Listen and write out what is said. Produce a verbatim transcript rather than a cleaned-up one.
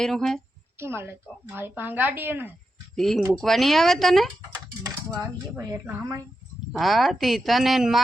કર્યું હે. કેમાં લેતો? મારી પાસે ગાડી ને. ઈ મૂકવા નહીં આવે તને? મૂકવા આવી ભાઈ, એટલે હમાય. હા, તી તને ને.